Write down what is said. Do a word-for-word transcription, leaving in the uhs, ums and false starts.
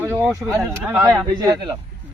অসুবিধা নেই, আমি খাইয়াম। এই যে। দিলাম।